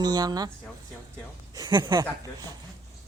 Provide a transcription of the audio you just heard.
เนียมนะ เจ๋วเจ๋วเจ๋วจัดเดี๋ยวจัดให้